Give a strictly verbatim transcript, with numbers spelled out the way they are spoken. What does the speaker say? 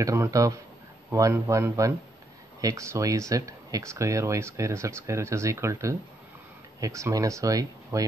Determinant of one one one x y z x square y square z square, which is equal to x minus y, y.